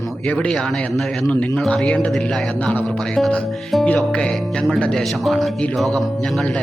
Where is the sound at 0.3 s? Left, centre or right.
Centre.